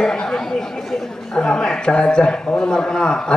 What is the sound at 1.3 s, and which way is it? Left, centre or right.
A man's voice, centre.